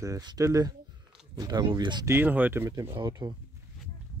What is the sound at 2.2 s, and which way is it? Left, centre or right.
Speech, right.